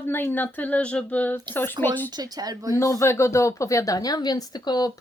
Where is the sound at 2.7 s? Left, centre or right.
Left.